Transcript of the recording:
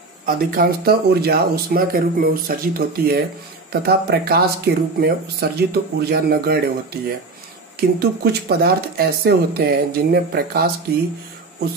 अधिकांशतः ऊर्जा ऊष्मा के रूप में उत्सर्जित होती है तथा प्रकाश के रूप में उत्सर्जित ऊर्जा नगण्य होती है, किंतु कुछ पदार्थ ऐसे होते हैं जिनमें प्रकाश की।